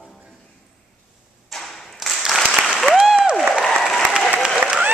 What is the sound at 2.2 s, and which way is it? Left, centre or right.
Applause, centre.